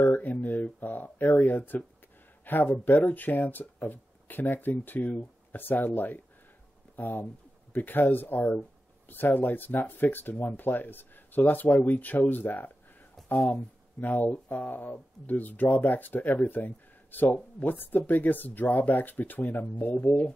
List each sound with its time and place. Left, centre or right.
0.0 s speech: left
13.9 s speech: left